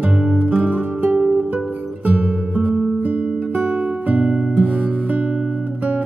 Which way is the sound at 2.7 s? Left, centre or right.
Centre.